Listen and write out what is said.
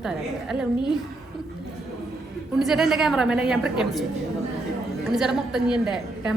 അല്ല, ഉണ്ണിച്ചേട്ടൻ എന്റെ ക്യാമറമാനെ ഞാൻ പ്രഖ്യാപിച്ചു. ഉണ്ണിച്ചേട്ടൻ മൊത്തം ഇനി എന്റെ.